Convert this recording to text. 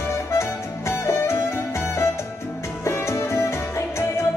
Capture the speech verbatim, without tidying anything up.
Ay, que yo.